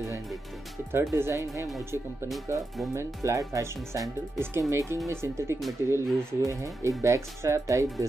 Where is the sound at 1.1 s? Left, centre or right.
Right.